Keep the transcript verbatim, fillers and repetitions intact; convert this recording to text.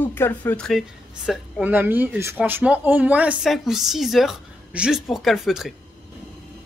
Calfeutrer. On a mis franchement au moins cinq ou six heures juste pour calfeutrer.